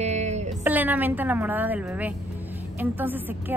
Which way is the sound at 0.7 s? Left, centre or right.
Centre.